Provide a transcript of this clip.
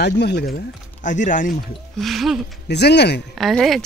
తాజ్మహల్ కదా, అది రాణి మహల్. నిజంగానే. అదే.